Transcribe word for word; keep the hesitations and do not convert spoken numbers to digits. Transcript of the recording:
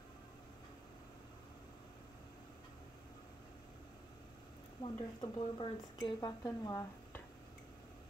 Wonder if the bluebirds gave up and left.